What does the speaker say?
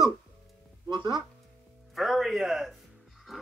What's that? Furious.